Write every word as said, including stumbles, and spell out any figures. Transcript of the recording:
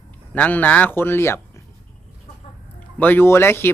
หนังหนาขนเรียบ บ่อยู่และคลิป